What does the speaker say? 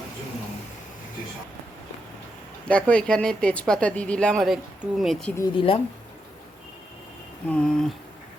দেখো এখানে তেজপাতা দিয়ে দিলাম আর একটু মেথি দিয়ে দিলাম।